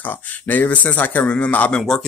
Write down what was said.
Now, ever since I can remember, I've been working.